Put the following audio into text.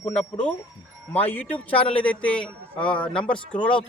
ఉన్నప్పుడు మా YouTube channel ఏదైతే నంబర్ స్క్రోల్ అవుతుందో.